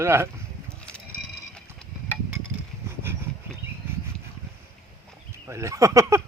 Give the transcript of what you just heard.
ไปแล้ว